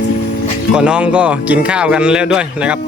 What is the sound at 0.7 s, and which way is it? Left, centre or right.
Speech, centre.